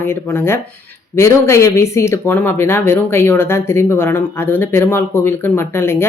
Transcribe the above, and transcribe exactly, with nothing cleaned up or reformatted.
வாங்கிட்டு போனோங்க. வெறும் கையை வீசிக்கிட்டு போனோம் அப்படின்னா வெறும் கையோடு தான் திரும்பி வரணும். அது வந்து பெருமாள் கோவிலுக்குன்னு மட்டும் இல்லைங்க.